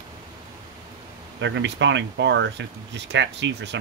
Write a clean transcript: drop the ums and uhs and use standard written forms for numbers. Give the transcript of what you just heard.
They're going to be spawning bars since we just capped C for some